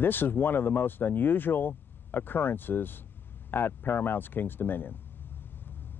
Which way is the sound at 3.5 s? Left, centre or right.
Left.